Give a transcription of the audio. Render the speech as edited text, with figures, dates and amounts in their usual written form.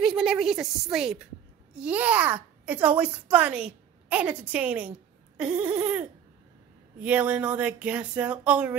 Whenever he's asleep. Yeah, it's always funny and entertaining. Yelling all that gas out.